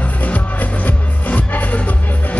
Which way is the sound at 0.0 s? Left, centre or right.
Left.